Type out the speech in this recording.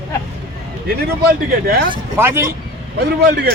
ఎన్ని రూపాయలు టికెట్? 10. 10 రూపాయలు టికెట్.